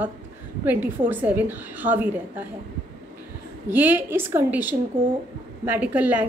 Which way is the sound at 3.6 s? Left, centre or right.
Centre.